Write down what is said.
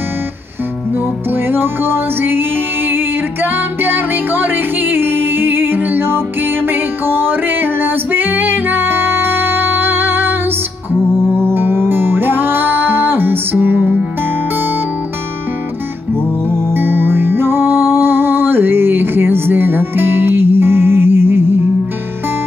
No puedo conseguir cambiar ni corregir lo que me corre en las venas. Corazón, hoy no dejes de latir.